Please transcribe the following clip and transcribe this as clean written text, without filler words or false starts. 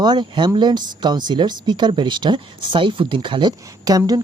Hemel Hempstead councillor speaker barrister Saifuddin Khaled, Camden.